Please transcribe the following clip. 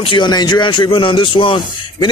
To your Nigerian Tribune on this one.